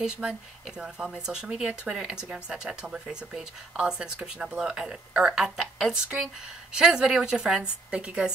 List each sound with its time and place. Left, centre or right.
0.0 s speech: centre